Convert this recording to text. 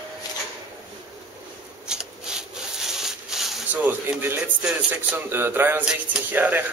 So, in den letzten 63 Jahren.